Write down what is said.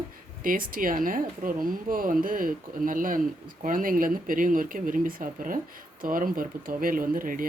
டேஸ்டியான அப்புறம் ரொம்ப வந்து நல்லா குழந்தைங்கலேருந்து பெரியவங்க வரைக்கும் விரும்பி சாப்பிட்ற துவரம் பருப்பு துவையல் வந்து ரெடி.